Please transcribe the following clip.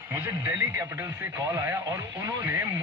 मुझे दिल्ली कैपिटल से कॉल आया और उन्होंने।